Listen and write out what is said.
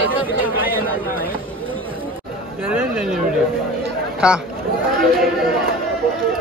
खा.